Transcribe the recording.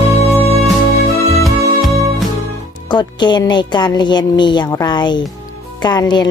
กฎเกณฑ์ในการเรียนมีอย่างไร การเรียน